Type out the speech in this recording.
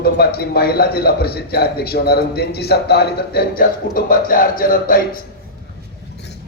कुटुंबातली महिला जिल्हा परिषदचे अध्यक्ष होणार आणि त्यांची सत्ता आली तर त्यांच्याच कुटुंबातल्या अर्चना ताईच.